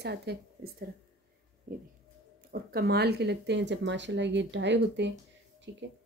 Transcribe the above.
साथ है इस तरह, ये देखिए, और कमाल के लगते हैं जब माशाल्लाह ये डाई होते हैं, ठीक है।